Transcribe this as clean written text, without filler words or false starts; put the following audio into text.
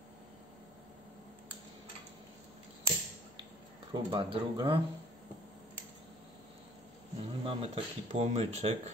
Próba druga. No i mamy taki płomyczek.